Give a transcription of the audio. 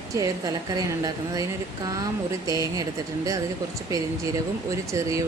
ഒരു തലക്കറിയാണ് ഉണ്ടാക്കുന്നത്. അതിനൊരു കാമുറി തേങ്ങ എടുത്തിട്ടുണ്ട്. അതിൽ കുറച്ച് പെരുംജീരകവും ഒരു ചെറിയ